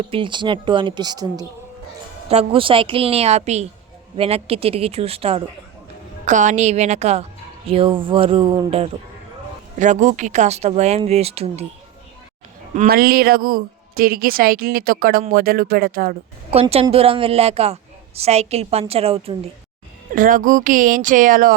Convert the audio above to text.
పిలిచినట్టు అనిపిస్తుంది. రఘు సైకిల్ని ఆపి వెనక్కి తిరిగి చూస్తాడు. కానీ వెనక ఎవ్వరూ ఉండరు. రఘుకి కాస్త భయం వేస్తుంది. మళ్ళీ రఘు తిరిగి సైకిల్ని తొక్కడం మొదలు పెడతాడు. కొంచెం దూరం వెళ్ళాక సైకిల్ పంచర్ అవుతుంది. రఘుకి ఏం చేయాలో.